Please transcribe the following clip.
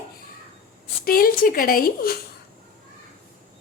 स्टीलची कढई.